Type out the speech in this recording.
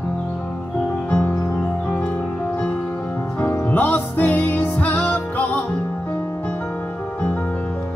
Lost days have gone.